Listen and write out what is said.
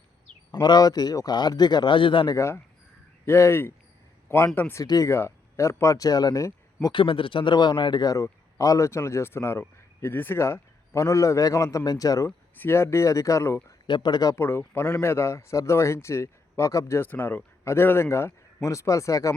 అమరావతి ఒక ఆర్థిక రాజధానిగా, ఏఐ క్వాంటమ్ సిటీగా ఏర్పాటు చేయాలని ముఖ్యమంత్రి చంద్రబాబు నాయుడు గారు ఆలోచనలు చేస్తున్నారు. ఈ దిశగా పనుల్లో వేగవంతం పెంచారు. సిఆర్డీఏ అధికారులు ఎప్పటికప్పుడు పనుల మీద శ్రద్ధ వహించి వాకప్ చేస్తున్నారు. అదేవిధంగా మున్సిపల్ శాఖ.